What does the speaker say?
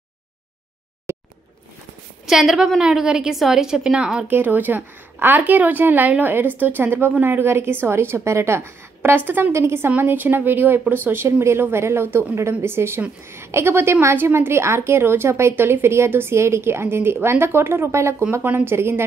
చంద్రబాబు నాయుడు గారికి సారీ చెప్పిన ఆర్కే రోజా. ఆర్కే రోజా లైవ్లో ఏడుస్తూ చంద్రబాబు నాయుడు గారికి సారీ చెప్పారట. ప్రస్తుతం దీనికి సంబంధించిన వీడియో ఇప్పుడు సోషల్ మీడియాలో వైరల్ అవుతూ ఉండడం విశేషం. ఇకపోతే మాజీ మంత్రి ఆర్కే రోజాపై తొలి ఫిర్యాదు సిఐడికి అందింది. 100 కోట్ల రూపాయల కుంభకోణం జరిగిందంటూ.